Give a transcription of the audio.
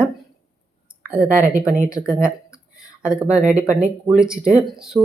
அதுதான் ரெடி பண்ணிகிட்ருக்குங்க. அதுக்கப்புறம் ரெடி பண்ணி குளிச்சுட்டு.